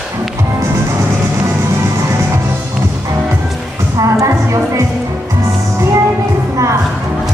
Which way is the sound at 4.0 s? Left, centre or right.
Right.